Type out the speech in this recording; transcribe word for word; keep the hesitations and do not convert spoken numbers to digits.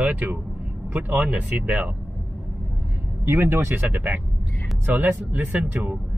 Her to put on the seatbelt, even though she's at the back. So let's listen to.